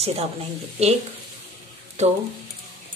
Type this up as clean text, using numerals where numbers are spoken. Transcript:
सीधा बनाएंगे। 1 2।